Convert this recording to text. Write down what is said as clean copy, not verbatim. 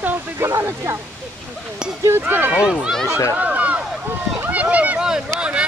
Come on, let's go. This dude's gonna. Oh, nice hit. Run, run.